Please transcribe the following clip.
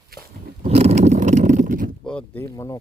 બધી મનો.